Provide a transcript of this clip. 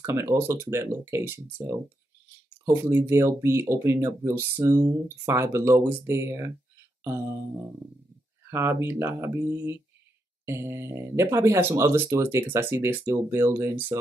Coming also to that location. So hopefully they'll be opening up real soon. Five Below is there. Hobby Lobby. And they probably have some other stores there because I see they're still building. So.